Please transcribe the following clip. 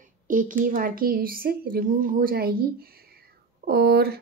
एक ही बार के यूज से रिमूव हो जाएगी। और।